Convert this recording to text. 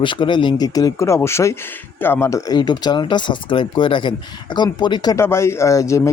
প্রবেশ করে লিঙ্কে ক্লিক করে অবশ্যই আমার ইউটিউব চ্যানেলটা সাবস্ক্রাইব করে রাখেন। এখন পরীক্ষাটা ভাই যে।